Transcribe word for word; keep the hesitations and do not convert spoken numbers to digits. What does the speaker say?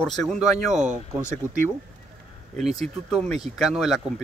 Por segundo año consecutivo, el Instituto Mexicano de la Competencia